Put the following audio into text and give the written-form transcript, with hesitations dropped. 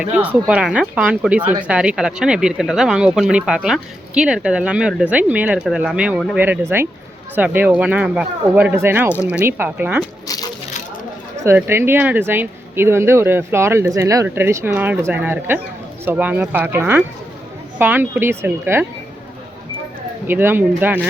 சூப்பரான Pankudi silk saree collection எப்படி இருக்குன்றதை வாங்க ஓப்பன் பண்ணி பார்க்கலாம். கீழே இருக்கிறது எல்லாமே ஒரு டிசைன், மேலே இருக்கிறது எல்லாமே ஒன்று வேறு டிசைன். ஸோ அப்படியே ஒவ்வொன்றா நம்ம ஒவ்வொரு டிசைனாக ஓப்பன் பண்ணி பார்க்கலாம். ஸோ ட்ரெண்டியான டிசைன் இது வந்து ஒரு ஃப்ளாரல் டிசைனில் ஒரு ட்ரெடிஷ்னலான டிசைனாக இருக்குது. ஸோ வாங்க பார்க்கலாம். பான்குடி சில்க்கு இதுதான் முந்தானை.